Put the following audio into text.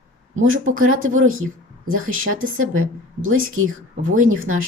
Можу покарати ворогів, захищати себе, близьких, воїнів наших.